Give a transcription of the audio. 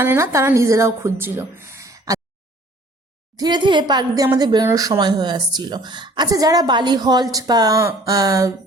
জানে না, তারা নিজেরাও খুঁজছিল। ধীরে ধীরে পার্ক দিয়ে আমাদের বেরোনোর সময় হয়ে আসছিল। আচ্ছা, যারা বালি হল্ট বা